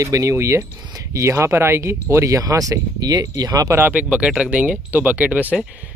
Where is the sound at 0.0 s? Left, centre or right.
Right.